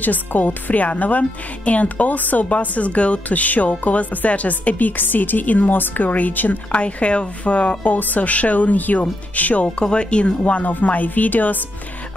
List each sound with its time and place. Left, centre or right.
0.0 s speech: left
6.7 s a woman's voice: left
9.8 s a woman's voice: left